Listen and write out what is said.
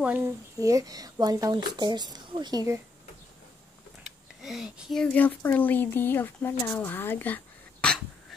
One here, one downstairs. So here we have Our Lady of Manaoag.